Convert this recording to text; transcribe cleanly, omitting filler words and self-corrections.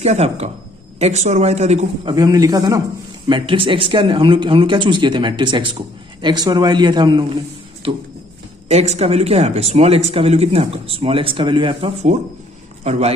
क्या था आपका, एक्स और वाई था। देखो अभी हमने लिखा था ना मैट्रिक्स एक्स, क्या हम लोग क्या चूज किए थे मैट्रिक्स एक्स को, एक्स और वाई लिया था हम लोग ने। तो एक्स का वैल्यू क्या है यहाँ पे, स्मॉल एक्स का वैल्यू कितना है आपका, स्मॉल एक्स का वैल्यू है आपका 4 और वाई।